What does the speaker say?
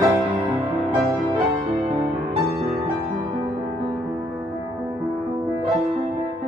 (no speech)